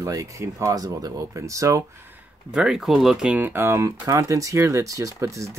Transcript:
Like impossible to open. So very cool looking contents here. Let's just put this